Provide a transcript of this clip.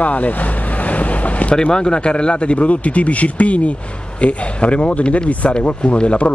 Faremo anche una carrellata di prodotti tipici irpini e avremo modo di intervistare qualcuno della Pro.